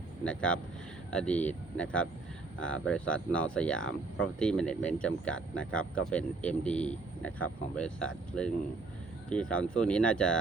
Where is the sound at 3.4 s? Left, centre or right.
Centre.